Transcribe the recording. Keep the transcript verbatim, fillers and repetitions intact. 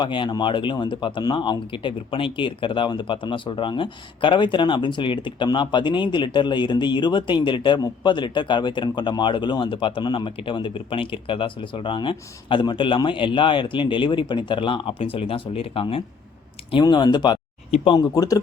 வகையான மாடுகளும் வந்து பார்த்தோம்னா அவங்க கிட்ட விற்பனைக்கு இருக்கிறதா வந்து பார்த்தோம்னா சொல்கிறாங்க. கறவைத்திறன் அப்படின்னு சொல்லி எடுத்துக்கிட்டோம்னா பதினைந்து லிட்டரில் இருந்து இருபத்தைந்து லிட்டர், முப்பது லிட்டர் கறவைத்திறன் கொண்ட மாடுகளும் வந்து பார்த்தோம்னா நம்ம கிட்ட வந்து விற்பனைக்கு இருக்கிறதா சொல்லி சொல்கிறாங்க. அது மட்டும் இல்லாமல் எல்லா இடத்துலையும் டெலிவரி பண்ணி தரலாம் அப்படின்னு சொல்லி தான் சொல்லியிருக்காங்க. இவங்க வந்து பார்த்து இப்போ அவங்க கொடுத்துருக்க.